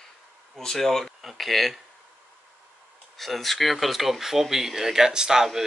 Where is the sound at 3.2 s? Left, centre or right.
Centre.